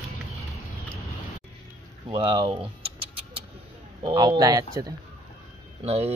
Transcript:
វ៉ាវ អោបដែរអត់ចិត្ត នៅ។